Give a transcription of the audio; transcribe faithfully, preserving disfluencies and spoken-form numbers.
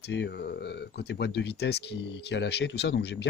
euh, côté boîte de vitesse qui, qui a lâché, tout ça. Donc j'ai bien